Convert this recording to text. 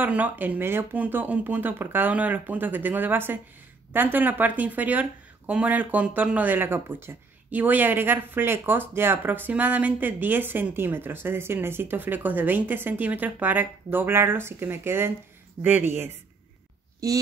En medio punto, un punto por cada uno de los puntos que tengo de base, tanto en la parte inferior como en el contorno de la capucha. Y voy a agregar flecos de aproximadamente 10 centímetros, es decir, necesito flecos de 20 centímetros para doblarlos y que me queden de 10. Y